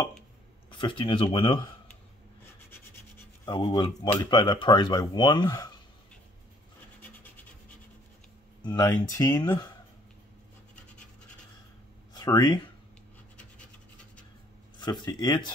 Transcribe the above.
15 is a winner. We will multiply that prize by 1. 19, 3, 58.